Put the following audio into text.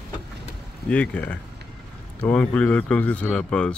ये क्या है? Tawang Police welcomes you Sela Pass.